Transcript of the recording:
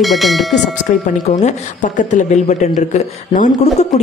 Button இருக்குது, subscribe பண்ணிக்கோங்க. பக்கத்தில் பெல் பட்டன் இருக்குது. நான் கொடுக்கக்கூடிய